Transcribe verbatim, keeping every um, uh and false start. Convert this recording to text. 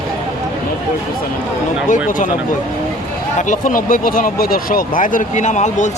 নব্বই পঁচানব্বই, এক লক্ষ নব্বই পঁচানব্বই। দর্শক, ভাইদের কি নাম হাল বলছে।